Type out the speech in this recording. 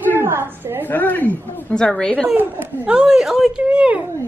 Hi. It's our raven. Ollie, Ollie, come here.